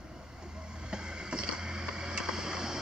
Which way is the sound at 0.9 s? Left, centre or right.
Right.